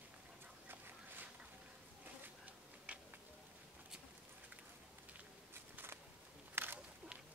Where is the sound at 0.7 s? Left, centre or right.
Right.